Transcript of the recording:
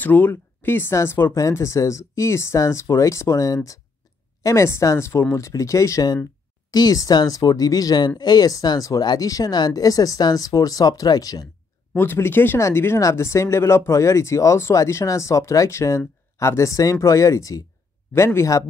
Rule, P stands for parenthesis, E stands for exponent, M stands for multiplication, D stands for division, A stands for addition, and S stands for subtraction. Multiplication and division have the same level of priority. Also, addition and subtraction have the same priority. When we have